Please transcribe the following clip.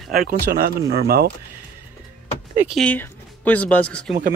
Ar-condicionado normal. Tem aqui coisas básicas que uma caminhonete.